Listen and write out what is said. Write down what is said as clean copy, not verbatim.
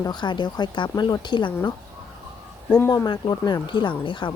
ดอกค่ะ เดี๋ยวค่อยกลับมารดทีหลังเนาะ บุ๋มบ่มักรดน้ำทีหลังเลยค่ะ